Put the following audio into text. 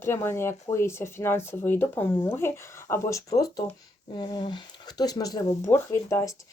Отримання якоїсь фінансової допомоги, або ж просто хтось, можливо, борг віддасть.